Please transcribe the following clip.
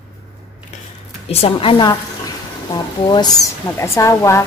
Isang anak, tapos mag-asawa.